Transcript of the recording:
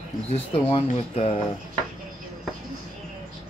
Is this the one with the?